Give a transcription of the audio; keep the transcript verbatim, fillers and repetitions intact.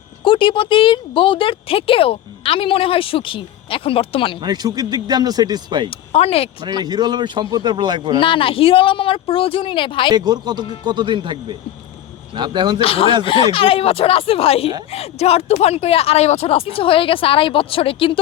কোটিপতির বউদের থেকেও আমি মনে হয় সুখী এখন বর্তমানে। মানে সুখের দিক দিয়ে আমরা স্যাটিসফাই অনেক। মানে হিরো আলমের সম্পদ আপনার লাগবে না? না না, হিরো আলম আমার প্রয়োজনই নেই ভাই। এই ঘোর কত কতদিন থাকবে? না, আপনি এখন যে ঘুরে আছেন, এই ঘোর আড়াই বছর আছে ভাই, ঝড় তুফান কইয়া আড়াই বছর আছে, কিছু হয়ে গেছে আড়াই বছরে কিন্তু।